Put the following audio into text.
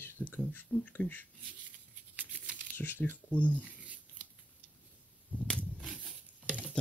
Такая штучка еще со штрих-кодом.